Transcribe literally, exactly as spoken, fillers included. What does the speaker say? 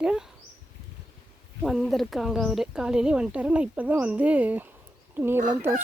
வந்திருக்காங்க. அவர் காலையிலே வந்துட்டார். நான் இப்போ தான் வந்து துணியெல்லாம் துவச்சி.